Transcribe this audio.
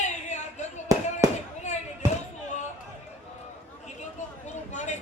આ ધર્મ બંધારણની પુનાઈની દેવ છું. કીધું તો પૂરું પાણી.